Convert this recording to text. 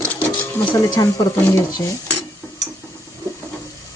मसाले छान परतून घ्यायचे.